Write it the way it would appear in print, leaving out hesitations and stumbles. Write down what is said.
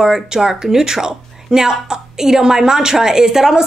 Dark neutral. Now, you know, my mantra is that almost